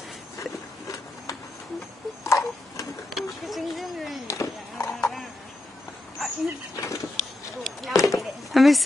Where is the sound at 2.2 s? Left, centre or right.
Left.